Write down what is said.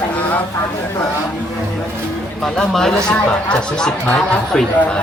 มาล่าไม้ละ10 บาทจะซื้อ10ไม้แถมฟรี1ไม้